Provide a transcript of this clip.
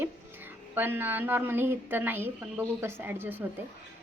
पण नॉर्मली तर नाही, पण बघू कसं ॲडजस्ट होते.